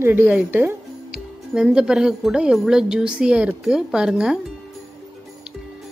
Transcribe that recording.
Ready ஆகிட்டு வெந்த பிறகு கூட எவ்வளோ ஜூஸியாக இருக்குது பாருங்கள்.